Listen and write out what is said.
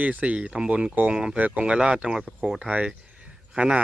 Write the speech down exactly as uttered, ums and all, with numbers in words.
สี่ ตำบลกง อำเภอกงไกรลาช จังหวัดสุโขทัย ขนาด